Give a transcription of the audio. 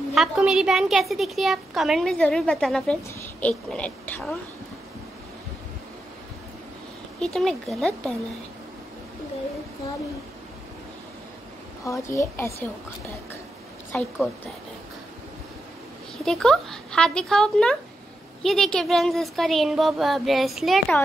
आपको मेरी बहन कैसे दिख रही है आप कमेंट में ज़रूर बताना फ्रेंड्स। एक मिनट, हाँ ये तुमने गलत पहना है। और ये ऐसे होगा बैक साइड को होता है बैक। ये देखो, हाथ दिखाओ अपना। ये देखिए फ्रेंड्स, इसका रेनबो ब्रेसलेट और।